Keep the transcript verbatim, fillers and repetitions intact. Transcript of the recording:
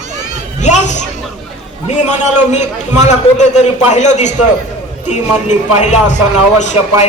Yes. मी म्हणालो, मी तुम्हाला कुठेतरी पाहिलं दिसतं. ती म्हणली, पाहिलं असं अवश्य पाहिलं.